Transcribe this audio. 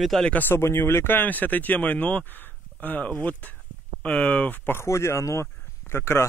Виталик особо не увлекаемся этой темой, но вот в походе оно как раз.